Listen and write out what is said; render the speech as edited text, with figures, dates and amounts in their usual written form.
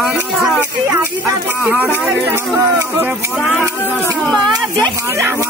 পাহাড়।